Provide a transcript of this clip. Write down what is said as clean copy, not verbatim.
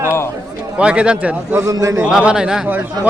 কয় কেজি আনছেন? ওজন দেয়নি। বাবা নাই না?